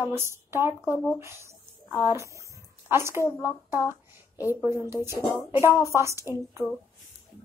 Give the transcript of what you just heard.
আমরা স্টার্ট করব। আর আজকের ব্লগটা এই পর্যন্তই ছিল। এটা আমার ফার্স্ট ইন্ট্রো।